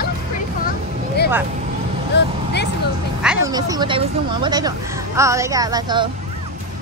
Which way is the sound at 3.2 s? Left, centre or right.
Centre.